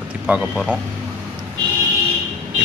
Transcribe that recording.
பற்றி பார்க்க போகிறோம்.